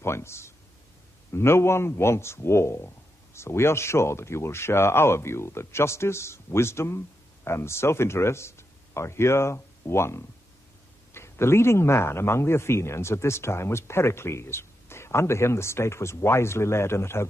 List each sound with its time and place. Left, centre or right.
0.0 s a man's voice: left